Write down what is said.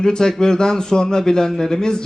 Tekbirden sonra bilenlerimiz.